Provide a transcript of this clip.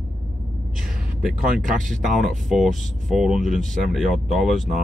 Bitcoin Cash is down at 470 odd dollars now.